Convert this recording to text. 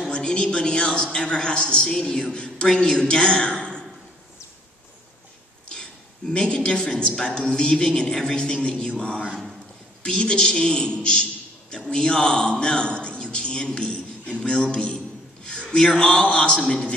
What anybody else ever has to say to you bring you down. Make a difference by believing in everything that you are. Be the change that we all know that you can be and will be. We are all awesome individuals.